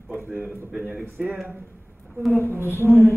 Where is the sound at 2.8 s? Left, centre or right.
Centre.